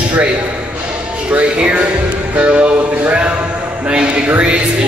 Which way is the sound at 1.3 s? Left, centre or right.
Right.